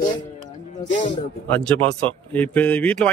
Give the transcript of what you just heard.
5 மாதம். இப்போ வீட்டில்.